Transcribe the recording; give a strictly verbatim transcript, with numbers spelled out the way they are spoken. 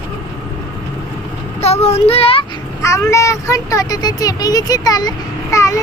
তো বন্ধুরা, আমরা এখন টোটোতে চেপে গেছি। তাহলে তাহলে।